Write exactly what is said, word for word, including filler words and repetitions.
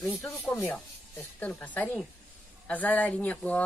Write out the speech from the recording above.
Vem tudo comer, ó. Tá escutando o passarinho? As ararinhas gostam.